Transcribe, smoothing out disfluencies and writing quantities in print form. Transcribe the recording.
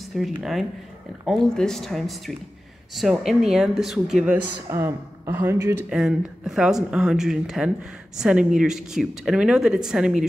39, and all of this times 3. So in the end, this will give us 1,110 centimeters cubed. And we know that it's centimeters.